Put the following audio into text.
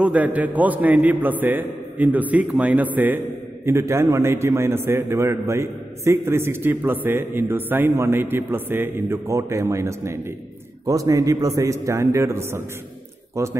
Prove that cos 90 plus A into sec minus A into tan 180 minus A divided by sec 360 plus A into sin 180 plus A into cot A minus 90. Cos 90 plus A is standard result. Cos